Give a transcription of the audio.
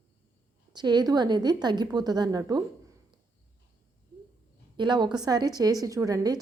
చేదు అనేది తగ్గిపోతుంది అన్నట్టు. ఇలా ఒకసారి చేసి చూడండి.